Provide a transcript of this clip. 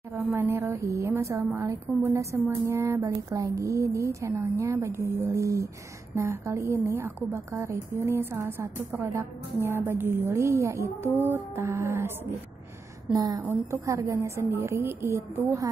Bismillahirrahmanirrahim. Assalamualaikum bunda semuanya. Balik lagi di channelnya Baju Yuli. Nah, kali ini aku bakal review nih salah satu produknya Baju Yuli, yaitu tas gitu. Nah, untuk harganya sendiri itu